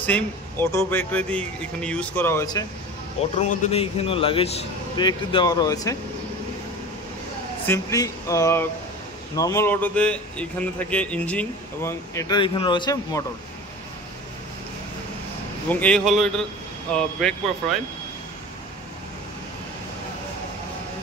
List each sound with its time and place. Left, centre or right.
0.0 s a man's voice: centre
3.3 s a man's voice: left
7.6 s a man's voice: centre
15.7 s speech: centre